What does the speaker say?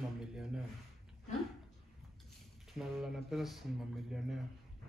Mamilionea. Hmm? Tunalala na pesa, sisi ni mamilionea.